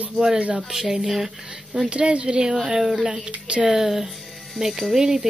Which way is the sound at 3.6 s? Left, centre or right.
Centre.